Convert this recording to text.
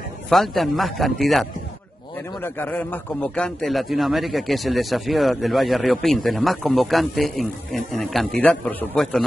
Faltan más cantidad. Tenemos la carrera más convocante en Latinoamérica, que es el desafío del Valle Río Pinto. Es la más convocante en cantidad, por supuesto, no.